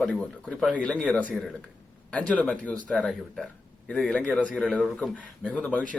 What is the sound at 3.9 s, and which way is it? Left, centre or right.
Speech, left.